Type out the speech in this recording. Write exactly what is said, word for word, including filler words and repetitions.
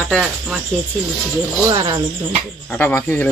আটা মাখিয়েছি, লুচি করবো আর আলুর দম করবো। আটা মাখিয়েছিলেন?